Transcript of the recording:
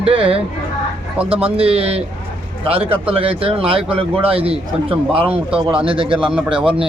అంటే కొంతమంది కార్యకర్తలకైతే నాయకులకు కూడా ఇది కొంచెం భారంతో కూడా అన్ని దగ్గరలో అన్నప్పుడు ఎవరిని.